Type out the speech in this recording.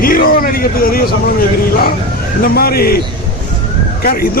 Hero நடிக்கிறதுக்கு அதிக சம்பளம் கேட்குறீங்களா? இந்த மாதிரி இது.